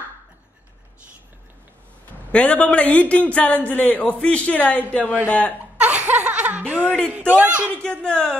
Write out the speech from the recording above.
ഏതപ്പോ നമ്മളെ ഈറ്റിംഗ് ചലഞ്ചില് ഒഫീഷ്യലായിട്ട് നമ്മുടെ ഡ്യൂഡി തോറ്റിരിക്കുന്നു.